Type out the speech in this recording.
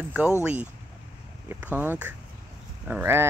Goalie, you punk. All right.